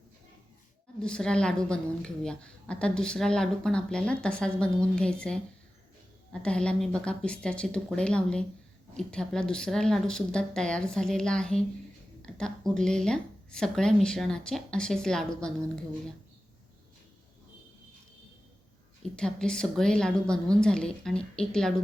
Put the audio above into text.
दुसरा लाडू बनवून घेऊया. आता दुसरा लाडू पण आपल्याला तसाच बनवून घ्यायचा आहे. आता ह्याला मी बघा पिस्त्याचे तुकडे लावले. इथे आपला दुसरा लाडूसुद्धा तयार झालेला आहे. आता उरलेल्या सगळ्या मिश्रणाचे असेच लाडू बनवून घेऊया. इथे आपले सगळे लाडू बनवून झाले आणि एक लाडू.